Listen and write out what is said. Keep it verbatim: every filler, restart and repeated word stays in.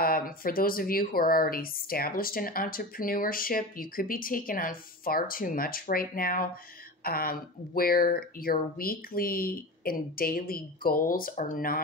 Um, for those of you who are already established in entrepreneurship, you could be taking on far too much right now, um, where your weekly and daily goals are not.